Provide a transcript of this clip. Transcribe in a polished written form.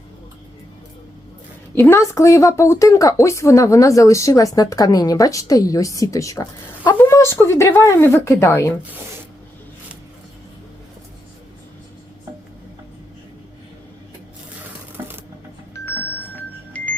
І в нас клеєва паутинка, ось вона залишилась на тканині. Бачите її, ось сіточка. А бумажку відриваємо і викидаємо.